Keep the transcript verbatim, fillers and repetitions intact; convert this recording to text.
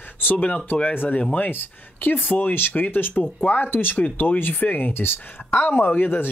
Sobrenaturais alemães que foram escritas por quatro escritores diferentes. A maioria das